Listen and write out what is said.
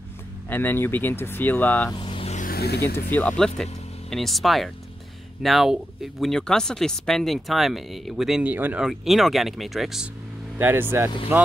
And then you begin to feel uplifted and inspired. Now, when you're constantly spending time within the inorganic matrix, that is technology.